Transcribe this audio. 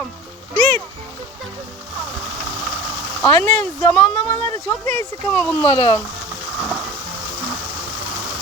1. Annem zamanlamaları çok değişik ama bunların.